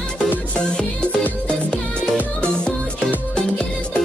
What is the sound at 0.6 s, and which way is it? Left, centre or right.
Music, left.